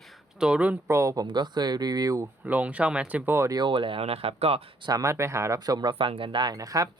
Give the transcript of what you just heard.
ตัวรุ่น Pro ผมก็เคยรีวิวลงช่อง Mad Simple Audio แล้วนะครับ ก็สามารถไปหารับชมรับฟังกันได้นะครับ